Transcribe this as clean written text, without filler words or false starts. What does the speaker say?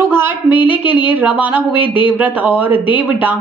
घाट मेले के लिए रवाना हुए देवरथ और देवडांग।